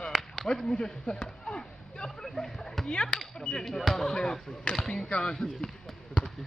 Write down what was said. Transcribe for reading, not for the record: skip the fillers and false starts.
Pojď, můžeš. Je to v prdeli. Se pinkáš hezky.